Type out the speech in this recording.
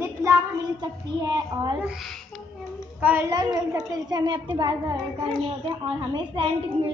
Lip lock मिल सकती है और कर्लर मिल सकते हैं जिससे हमें अपने बाल कर्ल करने होते हैं और हमें सेंट मिल।